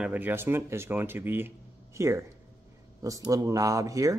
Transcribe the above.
Of adjustment is going to be here. This little knob here.